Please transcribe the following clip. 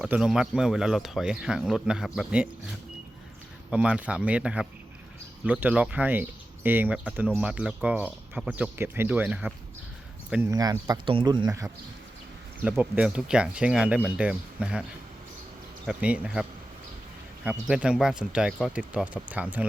อัตโนมัติเมื่อเวลาเราถอยห่างรถนะครับ แบบนี้นะครับ ประมาณ 3 เมตรนะครับ รถจะล็อกให้เองแบบอัตโนมัติ แล้วก็พับกระจกเก็บให้ด้วยนะครับ เป็นงานปักตรงรุ่นนะครับ ระบบเดิมทุกอย่างใช้งานได้เหมือนเดิมนะฮะแบบนี้นะครับ หากเพื่อนๆทางบ้านสนใจก็ติดต่อสอบถามทาง